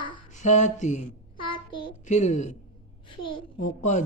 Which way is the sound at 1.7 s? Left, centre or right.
Centre.